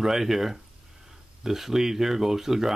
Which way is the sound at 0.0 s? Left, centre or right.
Centre.